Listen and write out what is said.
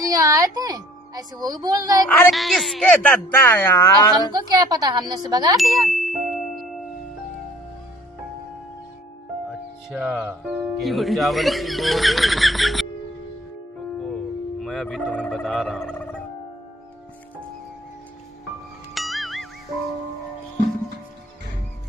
यहाँ आए थे, ऐसे वो भी बोल रहे थे। अरे किसके दद्दा यार? अब हमको क्या पता, हमने उसे भगा दिया। अच्छा, गेहूं चावल की बोरी। रुको, मैं अभी तुम्हें बता रहा हूँ।